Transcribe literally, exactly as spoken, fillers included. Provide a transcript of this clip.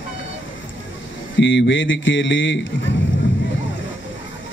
ಈ ವೇದಿಕೆಯಲ್ಲಿ.